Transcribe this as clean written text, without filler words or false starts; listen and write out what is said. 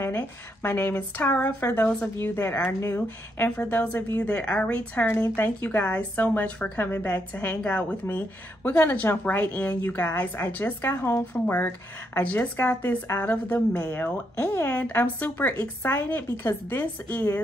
Planet. My name is Tara for those of you that are new, and for those of you that are returning, thank you guys so much for coming back to hang out with me. We're gonna jump right in, you guys. I just got home from work. I just got this out of the mail, and I'm super excited because this is